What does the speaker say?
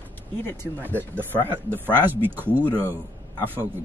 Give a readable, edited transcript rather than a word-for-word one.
Eat it too much. The fries be cool though. I fuck with.